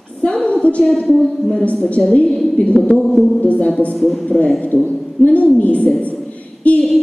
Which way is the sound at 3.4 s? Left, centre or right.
Left.